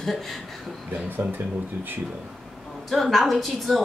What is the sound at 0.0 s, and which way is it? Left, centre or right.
Speech, centre.